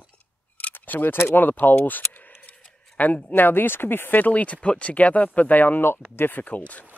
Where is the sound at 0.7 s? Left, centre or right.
Left.